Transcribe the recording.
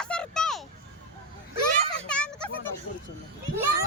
सरते. आम्ही कसं.